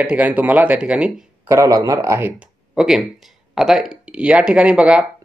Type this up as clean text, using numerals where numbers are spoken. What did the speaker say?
ठिकाणी तुम्हाला त्या ठिकाणी करावं लागणार आहेत. ओके, आता या ठिकाणी बघा.